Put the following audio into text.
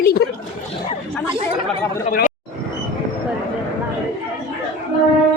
Karjat.